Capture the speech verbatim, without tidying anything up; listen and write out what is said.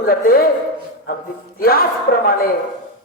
जाते. अगदी त्याचप्रमाणे.